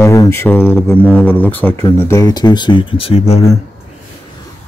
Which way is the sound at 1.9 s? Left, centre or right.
Centre.